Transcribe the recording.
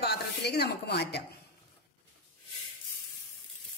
പാത്രത്തിലേക്ക് നമുക്ക് മാറ്റാം.